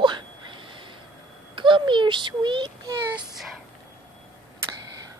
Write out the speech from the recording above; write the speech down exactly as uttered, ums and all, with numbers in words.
Come here, sweetness.